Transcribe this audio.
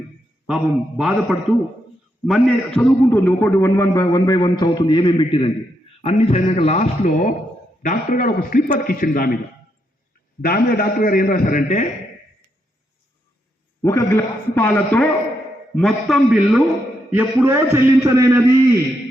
పాపం బాధపడుతూ మళ్ళీ చదువుకుంటుంది. ఒకటి one by one చదువుతుంది, ఏమేమి పెట్టిరని. అన్ని చదివాక లాస్ట్లో డాక్టర్ గారు ఒక స్లిప్ అతికిచ్చింది. దాని మీద డాక్టర్ గారు ఏం రాశారంటే, ఒక గ్లాస్ పాలతో మొత్తం బిల్లు ఎప్పుడో చెల్లించలేనది.